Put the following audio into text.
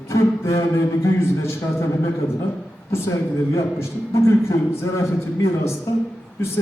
Tüm değerlerini gün yüzüne çıkartabilmek adına bu sergileri yapmıştık. Bugünkü Zerafetin Mirası da